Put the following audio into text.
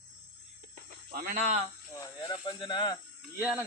ಸ್ವಾಮಣ್ಣ. ಏನಪ್ಪ ಅಂಜನ? ಏನ?